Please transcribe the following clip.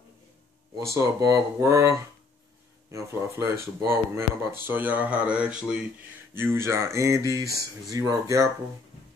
What's up, Barber World? Young Fly Flash the Barber, man. I'm about to show y'all how to actually use y'all Andis Zero Gapper.